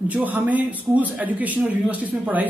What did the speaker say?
जो हमें schools, education और यूनिवर्सिटीज में पढ़ाई।